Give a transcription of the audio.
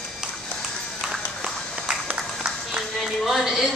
1591 in.